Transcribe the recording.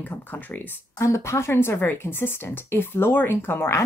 Income countries. And the patterns are very consistent. If lower income or